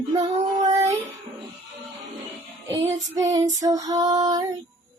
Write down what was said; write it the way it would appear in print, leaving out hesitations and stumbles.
My way. It's been so hard.